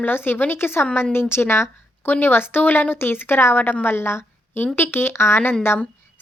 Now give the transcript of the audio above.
శివునికి సంబంధించిన కొన్ని వస్తువులను తీసుకురావడం వల్ల ఇంటికి ఆనందం.